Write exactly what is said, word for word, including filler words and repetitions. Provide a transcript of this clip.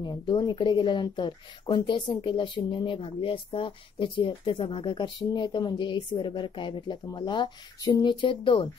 दोन इकडे गेल्यानंतर कोणत्याही संख्येला शून्यने भागले असता त्याची त्याचा भागाकार शून्य येतो, म्हणजे एक्स बरोबर काय भेटला तुम्हाला? शून्य छेद दोन.